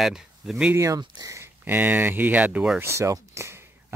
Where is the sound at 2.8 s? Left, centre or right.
Right.